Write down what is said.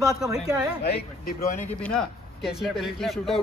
बात का भाई क्या है? भाई डी ब्रुयने के बिना कैसी पेनल्टी शूटआउट।